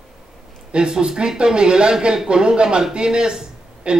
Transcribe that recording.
El suscrito Miguel Ángel Colunga Martínez, en